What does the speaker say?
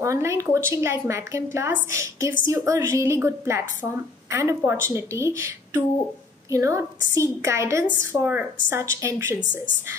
Online coaching like MATCHEM class gives you a really good platform and opportunity to, you know, seek guidance for such entrances.